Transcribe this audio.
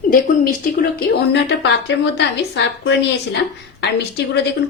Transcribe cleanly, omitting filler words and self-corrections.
দেখুন, মিষ্টিগুলোকে অন্য একটা পাত্রের মধ্যে আমি সার্ভ করে নিয়েছিলাম। আর মিষ্টিগুলো দেখুন।